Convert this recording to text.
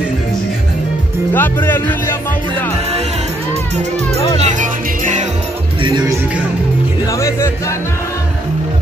Gabriel William Maunda. Inawezekana. Inawezekana.